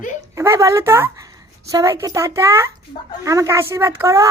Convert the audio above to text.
ভাই বলো তো সবাইকে টাটা, আমাকে আশীর্বাদ করো।